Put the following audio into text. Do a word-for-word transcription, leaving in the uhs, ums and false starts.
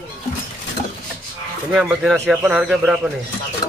Ini yang betina siapan harga berapa nih?